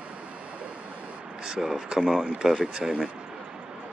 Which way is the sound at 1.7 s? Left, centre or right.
Right.